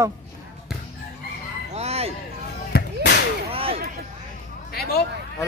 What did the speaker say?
2 2 4.